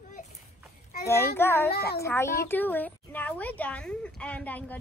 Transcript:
There you go. That's how you do it. Now we're done, and I'm going